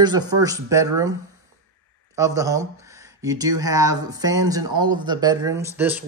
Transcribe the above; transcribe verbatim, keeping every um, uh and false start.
Here's the first bedroom of the home. You do have fans in all of the bedrooms. This